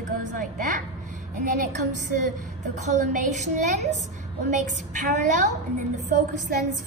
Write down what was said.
It goes like that, and then it comes to the collimation lens, what makes it parallel, and then the focus lens.